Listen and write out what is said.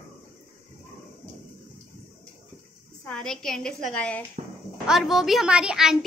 सारे कैंडल्स लगाए हैं और वो भी हमारी आंटी।